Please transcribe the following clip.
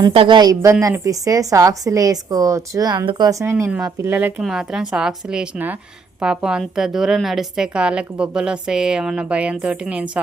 అంతగా ఇబ్బంది అనిపిస్తే సాక్స్లు వేసుకోవచ్చు. అందుకోసమే నేను మా పిల్లలకి మాత్రం సాక్స్లు వేసిన. పాపం అంత దూరం నడిస్తే కాళ్ళకి బొబ్బలు వస్తాయి ఏమన్నా భయంతో నేను.